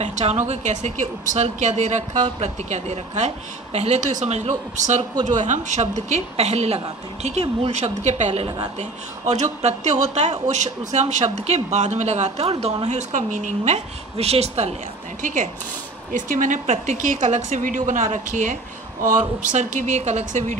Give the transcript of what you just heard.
पहचानोगे कैसे कि उपसर्ग क्या दे रखा है और प्रत्यय क्या दे रखा है। पहले तो ये समझ लो, उपसर्ग को जो है हम शब्द के पहले लगाते हैं, ठीक है, मूल शब्द के पहले लगाते हैं, और जो प्रत्यय होता है उसे हम शब्द के बाद में लगाते हैं, और दोनों ही उसका मीनिंग में विशेषता ले आते हैं, ठीक है। इसकी मैंने प्रत्यय की एक अलग से वीडियो बना रखी है और उपसर्ग की भी एक अलग से वीडियो।